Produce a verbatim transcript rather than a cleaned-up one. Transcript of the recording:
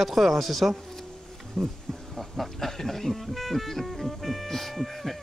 Quatre heures, hein, c'est ça?